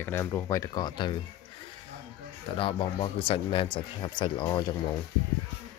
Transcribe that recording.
ក្តាមរស់វាយតកកទៅដល់បងបងគឺសាច់ណែនសាច់ហាប់សាច់ល្អចឹងហ្មង។